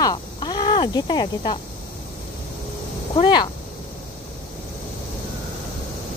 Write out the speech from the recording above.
ああ、下駄や、下駄。これや。